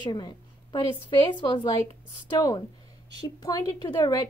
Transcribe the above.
Fisherman, but his face was like stone. She pointed to the red.